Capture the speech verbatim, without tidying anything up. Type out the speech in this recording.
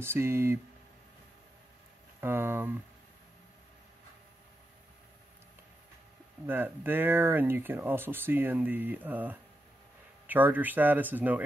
See um, that there, and you can also see in the uh, charger status is no